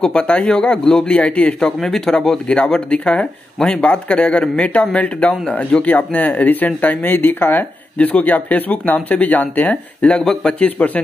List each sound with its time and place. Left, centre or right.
0.0 s a man's voice: centre
1.6 s a man's voice: centre
2.4 s speech: left
10.0 s speech: centre